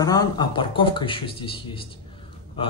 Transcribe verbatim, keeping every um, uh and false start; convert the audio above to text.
А парковка еще здесь есть.